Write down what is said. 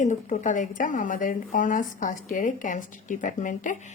কিন্তু total exam আমাদের honours first ইয়ারে কেমিস্ট্রি ডিপার্টমেন্টে।